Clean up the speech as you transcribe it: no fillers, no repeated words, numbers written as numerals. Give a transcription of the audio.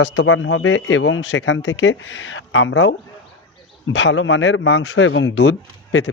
স্বাস্থ্যবান হবে এবং সেখান থেকে আমরাও ভালো মানের মাংস এবং দুধ পেতে।